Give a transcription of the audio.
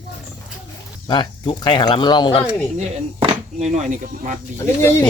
มาจุไข่หาลำมันลองมันก่อน นี่อันน้อยๆนี่ก็มาดี อันนี้นี่